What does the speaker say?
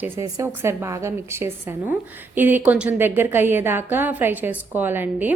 చేసేసి ఒకసారి బాగా మిక్స్ చేస్తాను. ఇది కొంచెం దగ్గరకు అయ్యేదాకా ఫ్రై చేసుకోవాలండి.